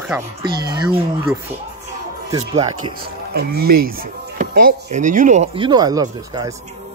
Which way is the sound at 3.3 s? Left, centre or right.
Right.